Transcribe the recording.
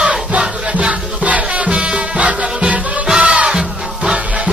Bota o retrato do velho, bota no mesmo lugar.